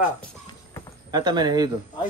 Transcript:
Esta me necesito.